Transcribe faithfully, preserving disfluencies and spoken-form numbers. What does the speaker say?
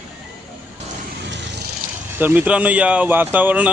तर मित्रांनो, या वातावरणा.